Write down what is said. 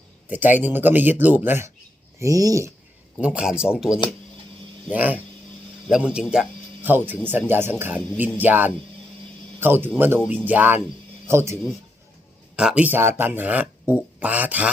แต่ใจหนึ่งมันก็ไม่ยึดรูปนะ นี่มึงต้องผ่านสองตัวนี้ นะ แล้วมึงจึงจะเข้าถึงสัญญาสังขารวิญญาณ เข้าถึงมโนวิญญาณ เข้าถึง อวิชชาตัณหาอุปาทา